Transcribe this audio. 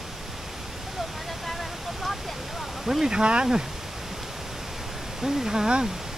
สรุปมันจะกลายเป็นครบรอบ7หรือเปล่า ไม่มีทาง ไม่มีทาง